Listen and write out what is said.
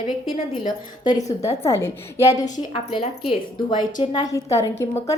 व्यक्तीनं दिलं तरीसुद्धा चालेल. या दिवशी आपल्याला केस धुवायचे नाहीत, कारण की मकर